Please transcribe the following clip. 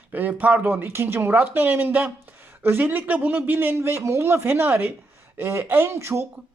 Pardon, 2. Murat döneminde. Özellikle bunu bilin ve Molla Fenari en çok